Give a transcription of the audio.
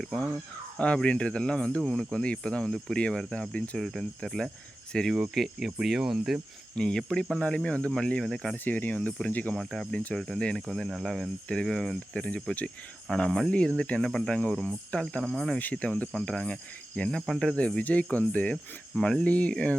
இருக்கோம் அப்படின்றதெல்லாம் வந்து உனக்கு வந்து இப்போ தான் வந்து புரிய வருது அப்படின்னு சொல்லிட்டு வந்து தெரில. சரி ஓகே, எப்படியோ வந்து நீ எப்படி பண்ணாலுமே வந்து மல்லியை வந்து கடைசி வரையும் வந்து புரிஞ்சிக்க மாட்டே அப்படின்னு சொல்லிட்டு வந்து எனக்கு வந்து நல்லா வந்து தெளிவாக வந்து தெரிஞ்சு போச்சு. ஆனால் மல்லி இருந்துட்டு என்ன பண்ணுறாங்க, ஒரு முட்டாள்தனமான விஷயத்த வந்து பண்ணுறாங்க. என்ன பண்ணுறது, விஜய்க்கு வந்து மல்லி.